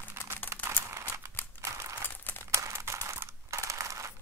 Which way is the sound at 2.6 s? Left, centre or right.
Right.